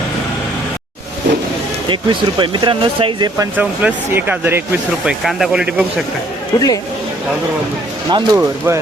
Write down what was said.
21 रुपये. मित्रांनो, साईज आहे 55 प्लस, 1021 रुपये. कांदा क्वालिटी बघू शकता. कुठले? नांदूर. बर.